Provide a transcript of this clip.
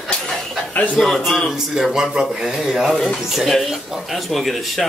I just want you see that one brother, hey, I'll eat the cake. I just want to get a shot.